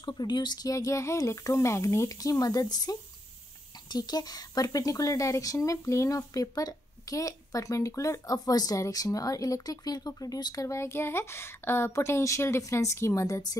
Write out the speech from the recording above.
को प्रोड्यूस किया गया है इलेक्ट्रोमैग्नेट की मदद से, ठीक है, परपेंडिकुलर डायरेक्शन में, plane of paper के perpendicular upwards direction में, और इलेक्ट्रिक फील्ड को प्रोड्यूस करवाया गया है पोटेंशियल डिफरेंस की मदद से।